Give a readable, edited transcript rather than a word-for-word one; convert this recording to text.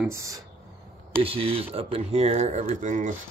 Issues up in here, everything.